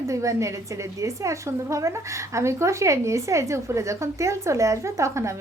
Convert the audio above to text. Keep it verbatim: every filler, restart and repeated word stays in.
দুইবার নেড়ে চেড়ে দিয়েছি আর সুন্দরভাবে না আমি কষিয়ে নিয়েছি। এই যে উপরে যখন তেল চলে আসবে তখন আমি।